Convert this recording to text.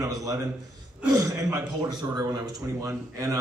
I was 11, and bipolar disorder when I was 21. And